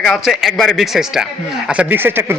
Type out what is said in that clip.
হচ্ছে একবারে বিগ সাইজটা। আচ্ছা, বিগ সাইজটা একটু।